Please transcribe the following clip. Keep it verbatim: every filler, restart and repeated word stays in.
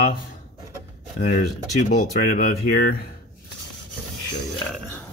Off. And there's two bolts right above here. Let me show you that.